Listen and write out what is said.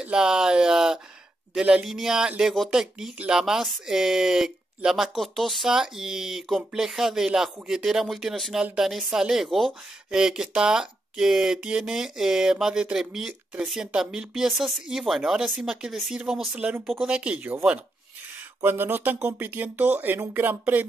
La de la línea Lego Technic, la más costosa y compleja de la juguetera multinacional danesa Lego, que tiene más de 300.000 piezas. Y bueno, ahora sin más que decir, vamos a hablar un poco de aquello. Bueno, cuando no están compitiendo en un gran premio.